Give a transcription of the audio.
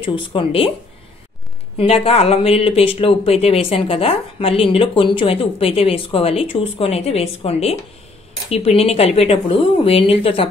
చూసుకోండి. ఇందాక అల్లం వెల్లుల్లి పేస్ట్లో ఉప్పు అయితే వేసాను కదా, మళ్ళీ ఇందులో కొంచెం అయితే ఉప్పు అయితే వేసుకోవాలి, చూసుకొని అయితే వేసుకోండి. ఈ పిండిని కలిపేటప్పుడు వేడి నీళ్ళతో తప్ప